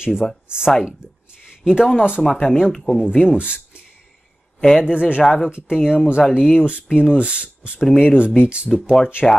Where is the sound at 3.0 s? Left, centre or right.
Centre.